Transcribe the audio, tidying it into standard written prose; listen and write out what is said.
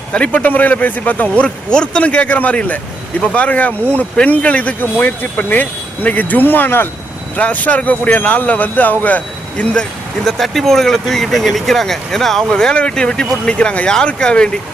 தனிப்பட்ட முறையில் பேசி பார்த்தோம், ஒருத்தனும் கேட்குற மாதிரி இல்லை. இப்போ பாருங்கள், 3 பெண்கள் இதுக்கு முயற்சி பண்ணி இன்னைக்கு ஜும்மா நாள் ரஷ்ஷாக இருக்கக்கூடிய நாளில் வந்து அவங்க இந்த தட்டி போர்டுகளை தூக்கிட்டு இங்கே நிற்கிறாங்க. ஏன்னா அவங்க வேலை வெட்டியை வெட்டி போட்டு நிற்கிறாங்க. யாருக்காக வேண்டி?